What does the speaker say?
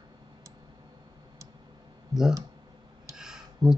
Да? Ну,